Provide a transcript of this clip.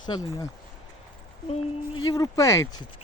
Населення, ну, європейці.